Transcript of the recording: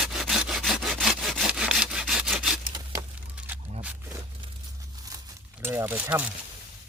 นะครับ เลยเอาไปทำ